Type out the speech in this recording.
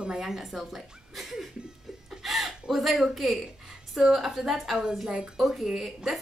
For my younger self, like, was I okay? So after that, I was like, okay, definitely.